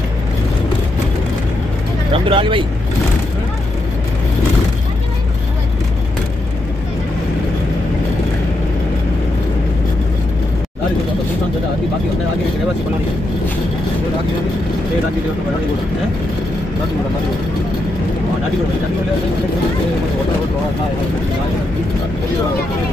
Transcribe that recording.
રામદુર આગે ભાઈ. તો સુનસાન જગા હતી, બાકી અંદર આગે એક રહેવાસી કોલોની છે. એ દાદી દેવ તો રાણી ગોડા હે દાદી ગોડા દાદી ગોડા દાદી ગોડા. હોટલ.